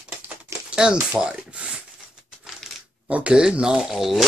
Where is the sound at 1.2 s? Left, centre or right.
Centre.